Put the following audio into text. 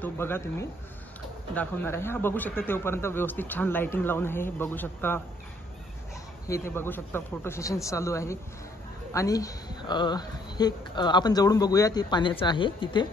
तो बघा तुम्ही, दाखवणार आहे. हा बघू शकता, तेव्हापर्यंत व्यवस्थित छान लाइटिंग लावून आहे, बघू शकता. हे इथे बघू शकता, फोटो सेशन चालू आहे. आणि हे आपण जवळून बघूया, ते पाण्याचं आहे तिथे.